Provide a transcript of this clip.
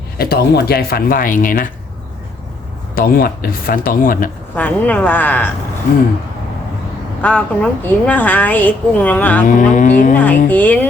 ไอ้ต่องวดยายฝันว่ายังไงนะ ต่องวดฝันต่องวดน่ะ ฝันน่ะว่า อืม เอาขนมจีนมาให้ไอ้กุ้งน่ะมาเอาขนมจีนมาให้กิน